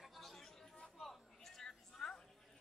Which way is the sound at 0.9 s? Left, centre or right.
Centre.